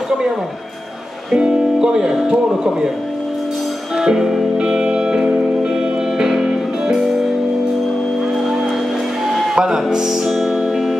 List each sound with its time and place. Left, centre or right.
1.3 s speech: centre
3.9 s music: centre
9.6 s speech: centre